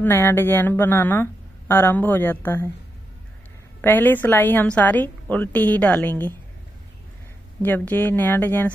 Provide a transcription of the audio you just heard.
नया डिजाइन बनाना आरंभ हो जाता है। पहली सिलाई हम सारी उल्टी ही डालेंगे। जब ये नया डिजाइन।